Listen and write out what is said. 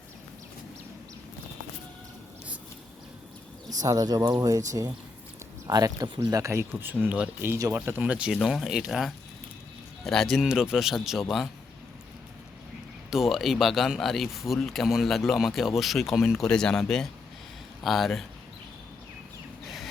সাদা জবাও হয়েছে। আর একটা ফুল দেখাই, খুব সুন্দর। এই জবাটা তোমরা চেনো, এটা রাজেন্দ্র প্রসাদ জবা। তো এই বাগান আর এই ফুল কেমন লাগলো আমাকে অবশ্যই কমেন্ট করে জানাবে। আর।